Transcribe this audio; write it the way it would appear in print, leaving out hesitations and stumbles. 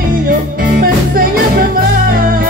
Me enseñas a amar.